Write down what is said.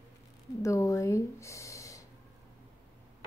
2.